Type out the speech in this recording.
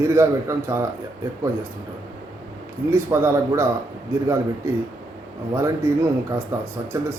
దీర్ఘాలు పెట్టడం చాలా ఎక్కువ చేస్తుంటారు. ఇంగ్లీష్ పదాలకు కూడా దీర్ఘాలు పెట్టి వాలంటీర్ను కాస్త స్వచ్ఛంద.